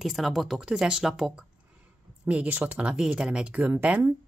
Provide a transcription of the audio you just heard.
Hiszen a botok tüzes lapok, mégis ott van a védelem egy gömbben.